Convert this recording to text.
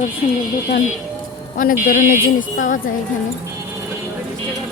সুন্দর দোকান, অনেক ধরনের জিনিস পাওয়া যায় এখানে।